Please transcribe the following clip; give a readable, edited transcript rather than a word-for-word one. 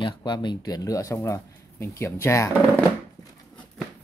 Qua mình tuyển lựa xong là mình kiểm tra.